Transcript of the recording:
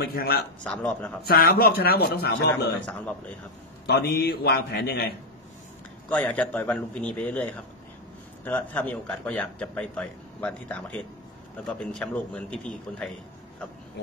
มากี่ครั้งละ สามรอบแล้วครับ สามรอบชนะหมดทั้งสามรอบเลย ชนะหมดทั้งสามรอบเลยครับ ตอนนี้วางแผนยังไง ก็อยากจะต่อย ONE ลุมพินีไปเรื่อยๆครับแล้วก็ถ้ามีโอกาสก็อยากจะไปต่อย ONE ที่ต่างประเทศ แล้วก็เป็นแชมป์โลกเหมือนพี่ๆคนไทยครับ